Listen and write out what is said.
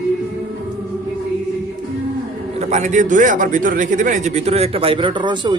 এটা পানি দিয়ে ধুয়ে আবার ভিতরে রেখে দেবেন। এই যে ভিতরে একটা ভাইব্রেটর রয়েছে, ওই।